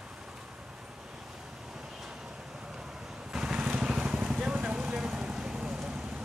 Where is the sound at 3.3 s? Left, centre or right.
Centre.